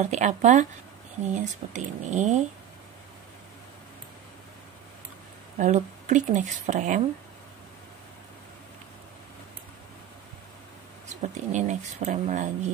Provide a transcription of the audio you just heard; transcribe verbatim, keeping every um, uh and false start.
Seperti apa? Ininya seperti ini. Lalu klik next frame. Seperti ini, next frame lagi.